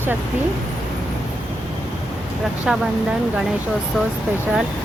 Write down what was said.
Shakti Rakshabandhan Ganeshotsav special.